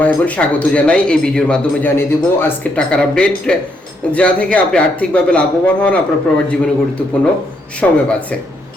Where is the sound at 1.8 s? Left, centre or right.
Left.